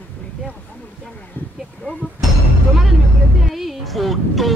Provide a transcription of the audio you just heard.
Nimekuletea kwa sababu ulishanilalamikia kidogo. Ndio maana nimekuletea hii.